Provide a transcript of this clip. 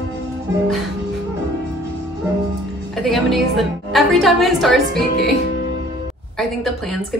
I think I'm gonna use them every time I start speaking. I think the plan's gonna